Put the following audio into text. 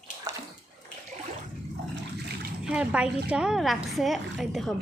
হ্যাঁ, বাইকটা রাখছে, এই দেখো।